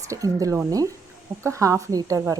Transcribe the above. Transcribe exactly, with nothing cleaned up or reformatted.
ఇందులోనే ఒక half litre వరకు.